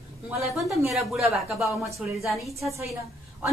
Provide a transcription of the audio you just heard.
मलाई पनि त मेरा बुढा भएका बाबुआमा छोडेर जाने इच्छा छैन।